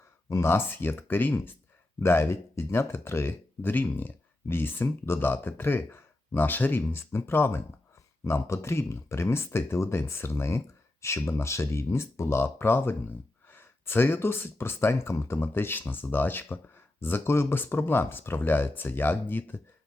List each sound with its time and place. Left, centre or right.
0.3 s speech: left